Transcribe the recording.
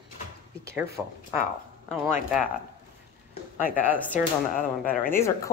Be careful. Wow, I don't like that. I like the other stairs on the other one better. And these are cool.